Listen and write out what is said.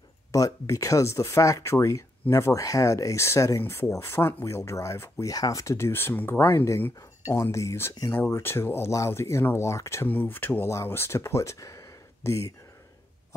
But because the factory never had a setting for front wheel drive, we have to do some grinding on these in order to allow the interlock to move to allow us to put the